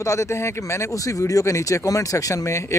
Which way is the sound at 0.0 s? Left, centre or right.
Left.